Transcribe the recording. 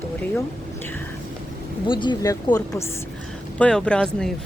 Будівля корпус П-образної.